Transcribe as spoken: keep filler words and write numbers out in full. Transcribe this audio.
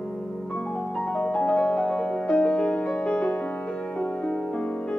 (no speech)